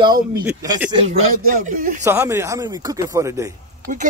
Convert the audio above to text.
All meat. That's it right there, man. So how many we cooking for today? We